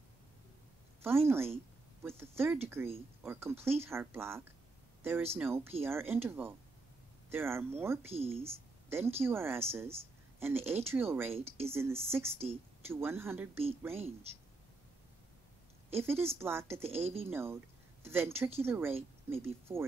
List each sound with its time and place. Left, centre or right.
1.0 s speech: centre
15.9 s speech: centre